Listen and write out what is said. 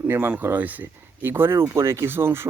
নির্মাণ করা হয়েছে। এই ঘরের উপরে কিছু অংশ।